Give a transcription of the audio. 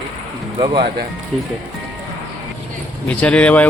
बघू आता. ठीक आहे. बिचारी रे बाई.